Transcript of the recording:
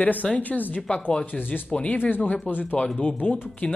Interessantes de pacotes disponíveis no repositório do Ubuntu que